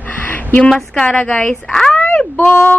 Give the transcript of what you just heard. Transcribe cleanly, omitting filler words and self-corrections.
Yung mascara, guys. Ay, bongga!